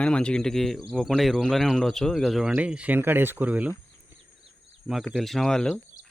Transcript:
కానీ మంచిగా ఇంటికి పోకుండా ఈ రూమ్లోనే ఉండొచ్చు. ఇక చూడండి, చేను కాడ వేసుకోరు వీళ్ళు, మాకు తెలిసిన వాళ్ళు.